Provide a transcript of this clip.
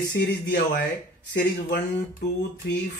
Series दिया हुआ है, सीरीज 1 2 3।